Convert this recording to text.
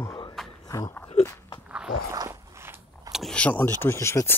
So. Boah. Ich bin schon ordentlich durchgeschwitzt.